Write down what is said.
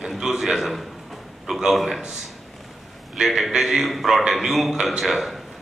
Enthusiasm to governance. Late Hegdeji brought a new culture.